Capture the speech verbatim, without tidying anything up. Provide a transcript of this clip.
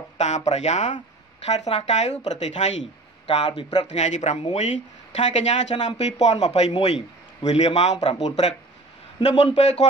តាប្រាយា ខេត្តស្រះកែវ ប្រទេសថៃ កាលពីព្រឹកថ្ងៃទីប្រាំមួយ ខែកញ្ញា ឆ្នាំពីរពាន់ម្ភៃមួយ វេលាម៉ោងប្រាំបួនព្រឹក។ នៅមុនពេលគាត់